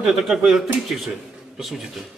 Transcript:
Это как бы триптих же, по сути-то.